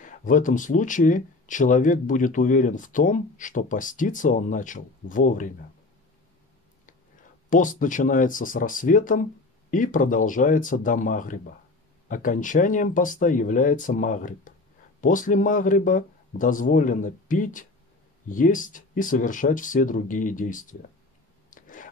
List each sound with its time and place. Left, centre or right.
0.0 s speech: left
7.4 s speech: left
21.5 s zipper: left